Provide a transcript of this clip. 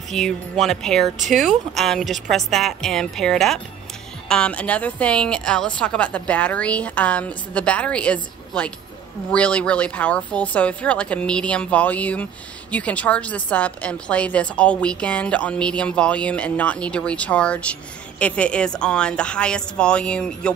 If you want to pair two, you just press that and pair it up. Another thing, let's talk about the battery. So the battery is like really, really powerful. So if you're at like a medium volume, you can charge this up and play this all weekend on medium volume and not need to recharge. If it is on the highest volume, you'll